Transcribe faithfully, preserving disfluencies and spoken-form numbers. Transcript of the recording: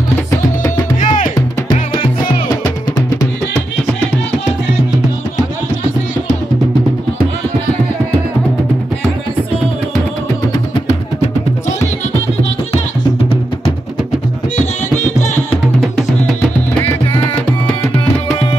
Yé! Ẹ̀wẹ̀ tó. Ilẹ̀ mi ṣe lóko tẹ̀mí lọ́wọ́ lọ́jọ́ sẹ́wọ̀n. Ọmọ alárẹ̀ ẹ̀wẹ̀ so. Torí màmá mi wọ kíláàsì. Ilẹ̀ níjẹ̀bú ṣe. Ìjẹ̀bú náwó.